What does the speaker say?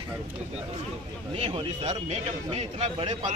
नहीं हो रही सर। मैं इतना बड़े।